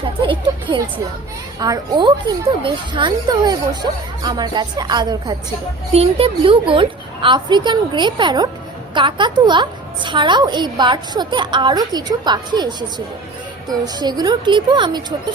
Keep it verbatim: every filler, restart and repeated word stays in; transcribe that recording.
সাথে একটু খেলছিলাম, আর ও কিন্তু বেশ শান্ত হয়ে বসে আমার কাছে আদর খাচ্ছিল। তিনটে blue gold, African grey parrot, কাকাতুয়া ছাড়াও এই বার্ড শোতে আরও কিছু পাখি এসেছিল, তো সেগুলোর ক্লিপও আমি ছোট্ট।